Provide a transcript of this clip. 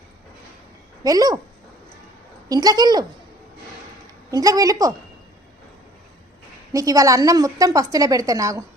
వెళ్ళు, ఇంట్లోకి వెళ్ళు, ఇంట్లోకి వెళ్ళిపో. నీకు ఇవాళ అన్నం మొత్తం పస్తులే పెడతా నాకు.